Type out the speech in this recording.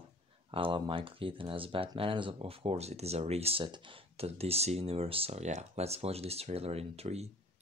I love Michael Keaton as Batman, and of course it is a reset to the DC universe. So yeah, let's watch this trailer in 3,